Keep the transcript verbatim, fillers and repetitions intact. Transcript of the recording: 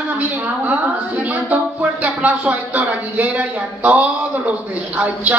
Miren, Ajá, un reconocimiento. Le mando un fuerte aplauso a Héctor Aguilera y a todos los de.